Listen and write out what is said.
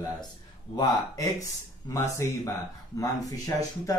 است و x مساوی به منفی 6.